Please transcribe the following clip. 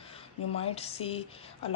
You might see a